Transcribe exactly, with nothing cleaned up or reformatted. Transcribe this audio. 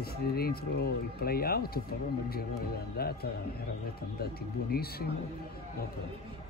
Siete dentro i play-out, però nel girone d'andata eravate andati buonissimo, dopo.